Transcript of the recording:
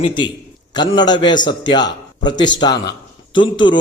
ಸಮಿತಿ, ಕನ್ನಡವೇ ಸತ್ಯ ಪ್ರತಿಷ್ಠಾನ, ತುಂತುರು.